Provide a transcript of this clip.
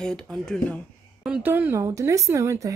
Ahead and do now. I'm done now. The next thing I went ahead.